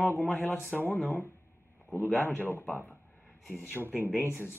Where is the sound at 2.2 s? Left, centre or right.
Left.